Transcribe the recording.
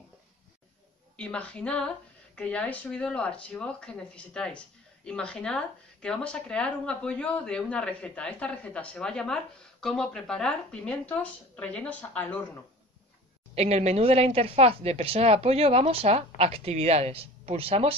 Imaginad que ya habéis subido los archivos que necesitáis. Imaginad que vamos a crear un apoyo de una receta. Esta receta se va a llamar Cómo preparar pimientos rellenos al horno. En el menú de la interfaz de persona de apoyo vamos a Actividades. Pulsamos.